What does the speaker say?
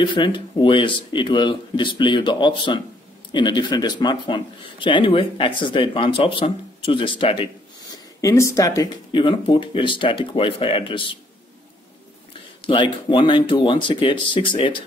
Different ways it will display you the option in a different smartphone. So anyway, access the advanced option, choose static. In static, you're going to put your static Wi-Fi address like 192.168.68.